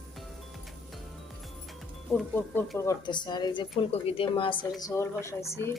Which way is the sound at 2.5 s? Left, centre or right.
Centre.